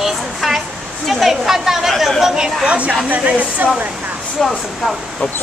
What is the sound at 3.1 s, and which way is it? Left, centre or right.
Speech, right.